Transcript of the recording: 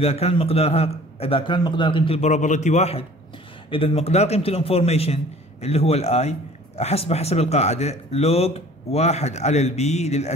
إذا كان مقدار قيمة ال probability 1، إذا مقدار قيمة ال information اللي هو ال I احسبه حسب القاعدة log 1 على ال P لل.